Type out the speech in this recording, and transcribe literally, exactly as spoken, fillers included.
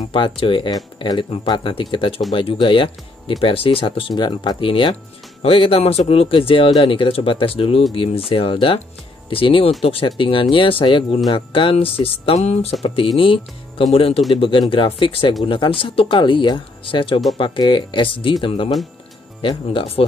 empat cuy, F Elite empat nanti kita coba juga ya di versi satu sembilan empat ini ya. Oke, kita masuk dulu ke Zelda nih. Kita coba tes dulu game Zelda. Di sini untuk settingannya saya gunakan sistem seperti ini. Kemudian untuk di bagian grafik saya gunakan satu kali ya. Saya coba pakai S D teman-teman ya, enggak full.